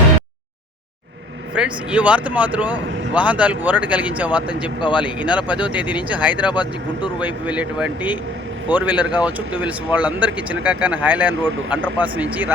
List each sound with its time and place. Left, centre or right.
1.5 s speech: centre
6.5 s speech: centre
7.2 s speech: centre